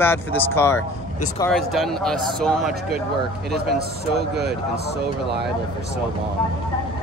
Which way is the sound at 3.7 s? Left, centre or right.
Right.